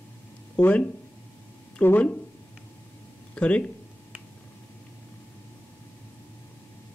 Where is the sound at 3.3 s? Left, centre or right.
Centre.